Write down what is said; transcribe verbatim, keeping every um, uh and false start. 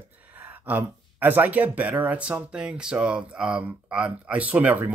Um, as I get better at something, so um, I, I swim every morning.